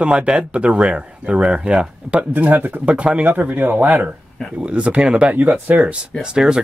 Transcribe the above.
In my bed, but they're rare. They're rare, yeah. But didn't have to. But climbing up every day on a ladder, it was a pain in the butt. You got stairs. Yeah. Stairs are.